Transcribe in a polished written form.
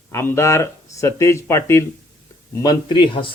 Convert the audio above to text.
आमदार सतेज पाटील, मंत्री.